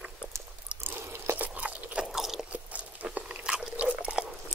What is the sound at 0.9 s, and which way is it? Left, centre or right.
Chewing, right.